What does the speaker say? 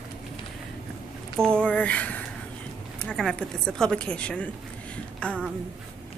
For, how can I put this, a publication.